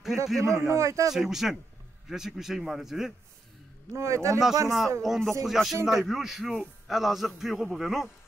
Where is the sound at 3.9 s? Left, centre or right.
Right.